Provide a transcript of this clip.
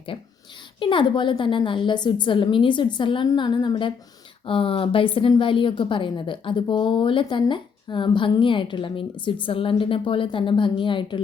പിന്നെ അതുപോലെ തന്നെ നല്ല മിനി സ്വിറ്റ്സർലൻഡ് എന്നാണ് നമ്മുടെ ബൈസരൻ വാലിയൊക്കെ പറയുന്നത്. അതുപോലെ തന്നെ ഭംഗിയായിട്ടുള്ള സ്വിറ്റ്സർലൻഡിനെ പോലെ തന്നെ ഭംഗിയായിട്ടുള്ള.